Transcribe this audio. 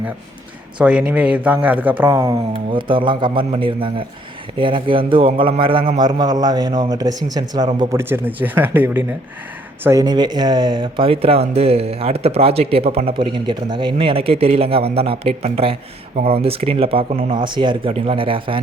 So anyway இதுதாங்க. அதுக்கப்புறம் ஒருத்தர்லாம் comment பண்ணியிருந்தாங்க, எனக்கு வந்து உங்களை மாதிரி தாங்க மருமகள்லாம் வேணும், உங்கள் ட்ரெஸ்ஸிங் சென்ஸ்லாம் ரொம்ப பிடிச்சிருந்துச்சு அப்படி இப்படின்னு. ஸோ எனிவே பவித்ரா வந்து அடுத்த ப்ராஜெக்ட் எப்போ பண்ண போகிறீங்கன்னு கேட்டிருந்தாங்க. இன்னும் எனக்கே தெரியலங்க, வந்தால் நான் அப்டேட் பண்ணுறேன், உங்களை வந்து ஸ்க்ரீனில் பார்க்கணுன்னு ஆசையாக இருக்குது அப்படின்லாம் நிறையா ஃபேன்.